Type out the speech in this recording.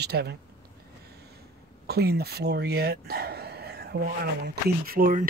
Just haven't cleaned the floor yet. I don't want to clean the floor.